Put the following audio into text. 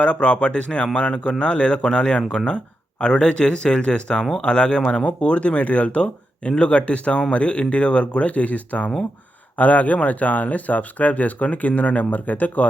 ప్రాపర్టీస్ని అమ్మాలనుకున్నా లేదా కొనాలి అనుకున్నా అడ్వర్టైజ్ చేసి సేల్ చేస్తాము. అలాగే మనము పూర్తి మెటీరియల్తో ఇండ్లు కట్టిస్తాము మరియు ఇంటీరియర్ వర్క్ కూడా చేసిస్తాము. అలాగే మన ఛానల్ని సబ్స్క్రైబ్ చేసుకొని కింద నెంబర్కి అయితే కాల్.